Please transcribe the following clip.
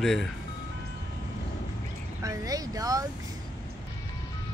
There. Are they dogs?